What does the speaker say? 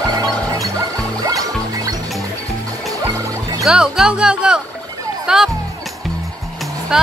Go, go, go, go. Stop. Stop.